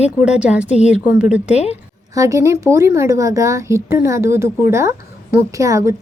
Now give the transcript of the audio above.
ಕೂಡ ಜಾಸ್ತಿ ಹೀರ್ಕೊಂಡ್ಬಿಡುತ್ತೆ. ಹಾಗೆಯೇ ಪೂರಿ ಮಾಡುವಾಗ ಹಿಟ್ಟು ನಾದುವುದು ಕೂಡ ಮುಖ್ಯ ಆಗುತ್ತೆ.